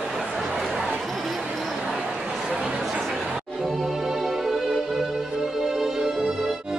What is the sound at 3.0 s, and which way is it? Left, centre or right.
Music, centre.